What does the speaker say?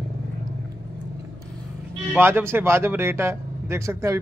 वाजिब से वाजिब रेट है, देख सकते हैं। अभी।